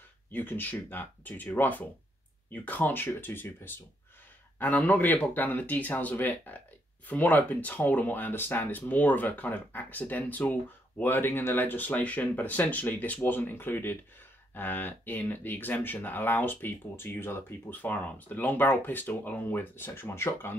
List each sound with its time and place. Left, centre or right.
0.3 s speech: left